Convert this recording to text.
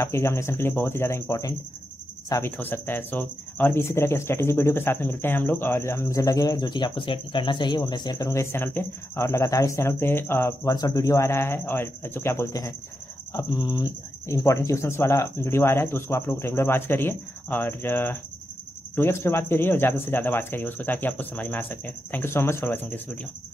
आपके एग्जामिनेशन के लिए बहुत ही ज़्यादा इंपॉर्टेंट साबित हो सकता है। सो और भी इसी तरह के स्ट्रेटेजी वीडियो के साथ में मिलते हैं हम लोग, और मुझे लगेगा जो चीज़ आपको शेयर करना चाहिए वो मैं शेयर करूँगा इस चैनल पे। और लगातार इस चैनल पे one shot video आ रहा है और जो क्या बोलते हैं अब इंपॉर्टेंट क्वेश्चंस वाला वीडियो आ रहा है, तो उसको आप लोग रेगुलर वॉच करिए और 2x पे बात करिए और ज़्यादा से ज़्यादा वॉच करिए उसको, ताकि आपको समझ में आ सके। Thank you so much for watching this video.